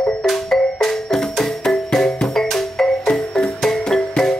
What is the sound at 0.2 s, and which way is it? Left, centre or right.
Music, centre.